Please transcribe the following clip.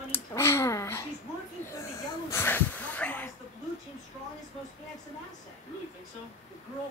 She's working for the yellow team to compromise the blue team's strongest, most handsome asset. You really think so? The girl.